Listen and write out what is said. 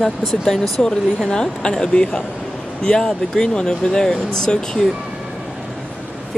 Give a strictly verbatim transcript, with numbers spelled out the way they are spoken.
هناك، بس الديناصور اللي هناك أنا أبيها. Yeah, the green one over there. It's so cute.